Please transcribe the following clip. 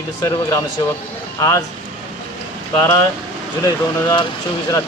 सर्व ग्रामसेवक आज 12 जुलै 2024.